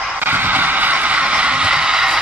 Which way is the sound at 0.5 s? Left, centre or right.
Right.